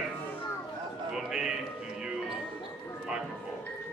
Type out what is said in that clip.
Will need to use microphone.